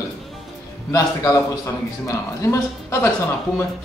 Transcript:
Να είστε καλά που ήσασταν και σήμερα μαζί μας. Θα τα ξαναπούμε.